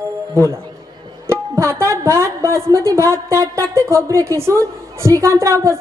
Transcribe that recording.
बोला. भातात भात, बासमती भात, त्यात टाकते खोबरे खिसून, श्रीकांतराव.